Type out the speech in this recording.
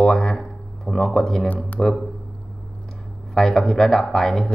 ฮะผมลองกดทีหนึ่งปุ๊บ ไฟกระพริบแล้วดับไปนี่คือ